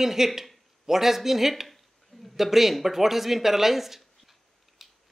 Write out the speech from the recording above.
Hit. What has been hit? The brain. But what has been paralyzed?